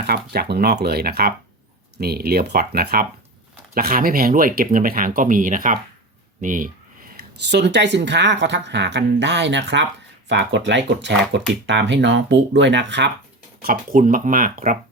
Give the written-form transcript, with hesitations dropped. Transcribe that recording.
ครับ จากเมืองนอกเลยนะครับ นี่เรียวพอตนะครับ ราคาไม่แพงด้วยเก็บเงินไปทางก็มีนะครับ นี่ สนใจสินค้าก็ทักหากันได้นะครับ ฝากกดไลค์กดแชร์กดติดตามให้น้องปุ๊ด้วยนะครับ ขอบคุณมากๆครับ